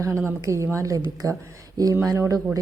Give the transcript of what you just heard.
നമുക്ക് ഈമാൻ ലഭിക്കുക. ഈമാനോട് കൂടി.